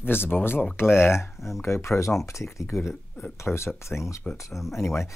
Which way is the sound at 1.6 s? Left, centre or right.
Left.